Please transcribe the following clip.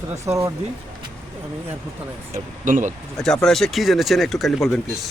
সোহরাওয়ার্দী, আমি এয়ারপোর্ট থানায় আছি। ধন্যবাদ। আচ্ছা, আপনারা এসে কি জেনেছেন একটু কাইন্ডলি বলবেন প্লিজ।